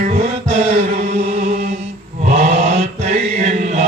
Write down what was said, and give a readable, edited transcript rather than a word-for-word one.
தரும் வார்த்தை.